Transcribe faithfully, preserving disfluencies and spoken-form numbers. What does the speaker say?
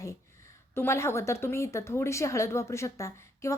तुम्हाला हवं तर तुम्ही इथं थोडीशी हळद वापरू शकता किंवा.